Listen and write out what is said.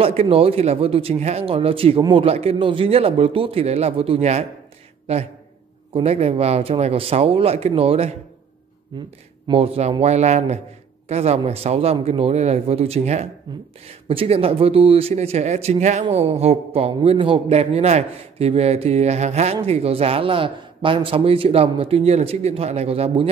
Loại kết nối thì là Vertu chính hãng, còn nó chỉ có một loại kết nối duy nhất là Bluetooth thì đấy là Vertu nhái. Đây, connect này vào trong này có 6 loại kết nối đây. Một dòng wireless này, các dòng này, 6 dòng kết nối, đây là Vertu chính hãng. Một chiếc điện thoại Vertu Signature S chính hãng mà hộp vỏ nguyên hộp đẹp như này thì hàng hãng thì có giá là 360 triệu đồng, mà tuy nhiên là chiếc điện thoại này có giá 45.